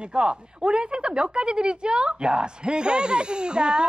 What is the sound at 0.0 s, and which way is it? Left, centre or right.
Speech, right.